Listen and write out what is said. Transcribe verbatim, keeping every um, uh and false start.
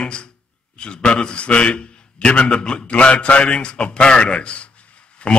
Which is better to say, given the glad tidings of paradise from